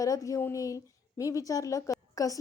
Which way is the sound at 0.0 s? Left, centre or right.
Left.